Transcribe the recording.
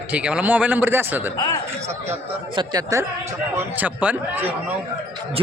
ठीक आहे, मला मोबाईल नंबर द्या असला तर. 77. 77. 56. 56. 09.